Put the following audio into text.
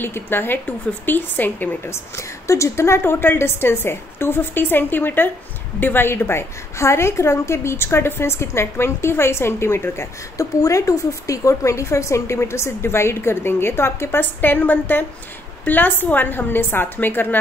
कितना है 250 सेंटीमीटर्स। तो जितना टोटल डिस्टेंस है 250 centimetre divide by हर एक रंग के बीच का डिफरेंस कितना है 25 सेंटीमीटर का है, तो पूरे 250 को 25 सेंटीमीटर से डिवाइड कर देंगे तो आपके पास 10 बनता है, प्लस 1 हमने साथ में करना।